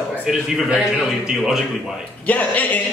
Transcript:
It is even very generally theologically white. Yeah,